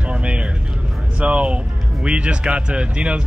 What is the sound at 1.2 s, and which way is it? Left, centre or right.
Speech, right.